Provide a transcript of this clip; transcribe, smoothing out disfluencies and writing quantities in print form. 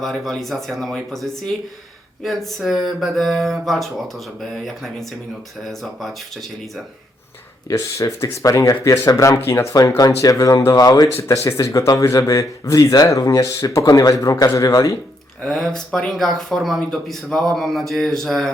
Rywalizacja na mojej pozycji, więc będę walczył o to, żeby jak najwięcej minut złapać w trzeciej lidze. Już w tych sparingach pierwsze bramki na Twoim koncie wylądowały. Czy też jesteś gotowy, żeby w lidze również pokonywać bramkarzy rywali? W sparingach forma mi dopisywała. Mam nadzieję, że